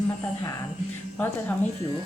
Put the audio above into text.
มาตรฐาน เพราะจะทำให้ผิว